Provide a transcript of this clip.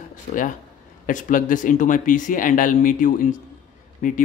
So yeah, let's plug this into my PC and I'll meet you